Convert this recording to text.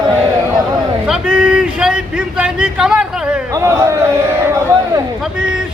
सभी शहीद भीम सैनिक अमर रहे. सभी.